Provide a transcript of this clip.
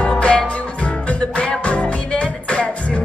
Bad news from the bad boys, mean and a tattoo.